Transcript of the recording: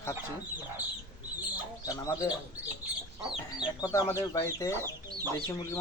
খাচ্ছি। কারণ আমাদের এক কথা, আমাদের বাড়িতে দেশি মুরগি।